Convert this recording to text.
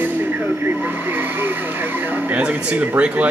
And as you can see, the brake light.